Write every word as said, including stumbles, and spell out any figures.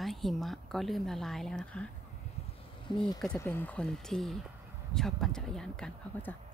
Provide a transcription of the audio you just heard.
หิมะก็เริ่มละลายแล้วนะคะ นี่ก็จะเป็นคนที่ชอบปั่นจักรยานกันเขาก็จะ